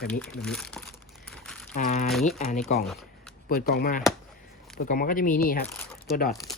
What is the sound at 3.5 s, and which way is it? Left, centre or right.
Speech, left.